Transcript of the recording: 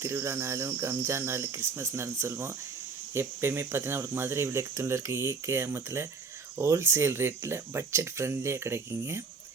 திருவிழானாலும் ரம்ஜான் நாள் கிறிஸ்மஸ் நாள்னு சொல்லுவோம். எப்பயுமே பார்த்தீங்கன்னா உங்களுக்கு மதுரை விளக்குத்தூணில் இருக்க ஏகே அகமத்தில் ஹோல்சேல் ரேட்டில் பட்ஜெட் ஃப்ரெண்ட்லியாக கிடைக்குங்க.